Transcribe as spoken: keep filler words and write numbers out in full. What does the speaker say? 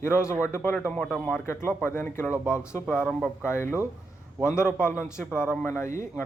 ఈరోజు వడ్డిపల్లి టమోటా మార్కెట్లో పదిహేను కిలోల బాక్సు ప్రారంభ కాయలు వంద రూపాయల నుంచి ప్రారంభమైనాయి.